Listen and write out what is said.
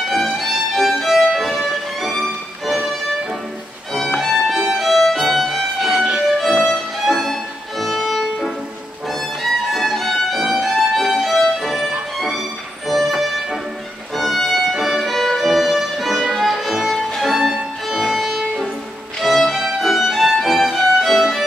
(no speech)